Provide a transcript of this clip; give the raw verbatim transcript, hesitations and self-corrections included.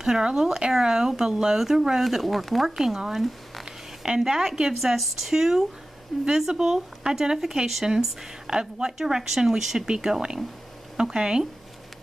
Put our little arrow below the row that we're working on, and that gives us two visible identifications of what direction we should be going, okay?